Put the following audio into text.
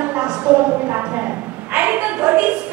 Last tora pui la the. And in the 30